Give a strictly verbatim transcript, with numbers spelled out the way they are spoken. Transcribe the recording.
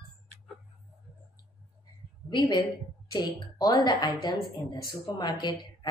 We will take all the items in the supermarket.